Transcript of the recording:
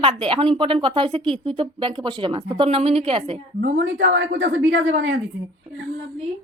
বাদ দে, এখন ইম্পর্টেন্ট কথা হয়েছে কি, তুই তো ব্যাংকে পয়সা জমাস, তো তোর নমিনি কে আছে? নমনি তো আমার কইতাছে বিরাজে বানাইয়া দিতে।